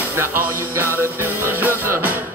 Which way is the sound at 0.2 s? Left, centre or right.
Right.